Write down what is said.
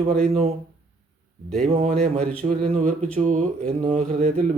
പറയുന്നു, ദൈവം അവനെ മരിച്ചവരിൽ നിന്ന് ഉയർപ്പിച്ചു എന്ന് ഹൃദയത്തിൽ.